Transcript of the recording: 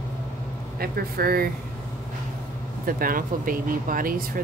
I prefer the Bountiful Baby bodies for